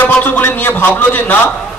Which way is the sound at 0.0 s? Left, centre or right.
Left.